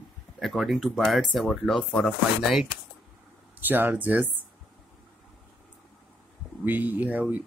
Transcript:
According to Biot-Savart law, for a finite charges, we have